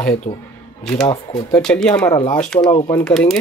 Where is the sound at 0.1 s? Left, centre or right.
Centre.